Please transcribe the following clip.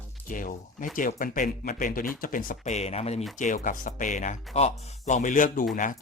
เจลไม่เจลมันเป็นตัวนี้จะเป็นสเปรย์นะ มันจะมีเจลกับสเปรย์นะ ก็ลองไปเลือกดูนะ